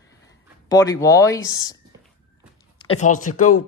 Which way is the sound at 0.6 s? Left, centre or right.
Centre.